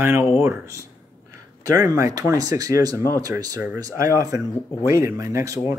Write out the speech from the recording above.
Final orders. During my 26 years of military service, I often awaited my next order.